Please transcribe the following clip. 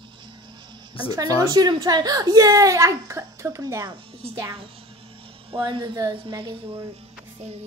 I'm trying to go shoot him. Trying to, yay! I took him down. He's down. One of those Megazord thingies.